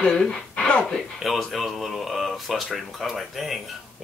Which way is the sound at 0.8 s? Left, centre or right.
Centre.